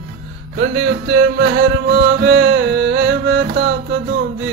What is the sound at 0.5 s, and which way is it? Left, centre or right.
Music, right.